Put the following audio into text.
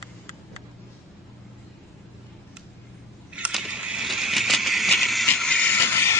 (no speech)